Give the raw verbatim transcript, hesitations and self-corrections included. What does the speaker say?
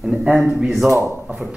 An end result of a